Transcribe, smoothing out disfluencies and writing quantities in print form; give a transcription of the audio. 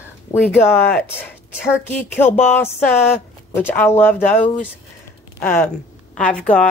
We got turkey kielbasa, which I love those. I've got